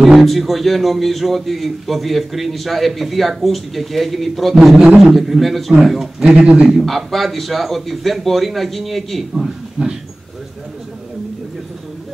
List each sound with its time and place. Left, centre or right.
0.0 s a man's voice: centre
6.3 s speech: right
6.8 s a man's voice: centre
9.3 s a man's voice: centre